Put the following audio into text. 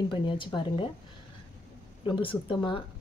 பண்ணியாச்சு பாருங்கள், ரொம்ப சுத்தமாக.